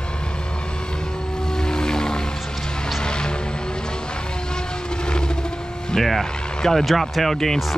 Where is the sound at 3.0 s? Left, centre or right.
Left.